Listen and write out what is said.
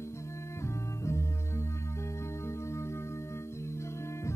(no speech)